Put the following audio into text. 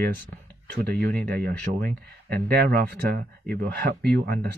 To the unit that you're showing, and thereafter it will help you understand.